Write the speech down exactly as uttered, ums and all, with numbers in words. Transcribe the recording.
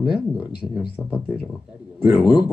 El señor Zapatero. Pero bueno,